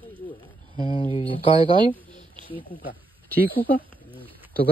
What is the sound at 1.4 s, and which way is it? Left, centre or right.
Speech, centre.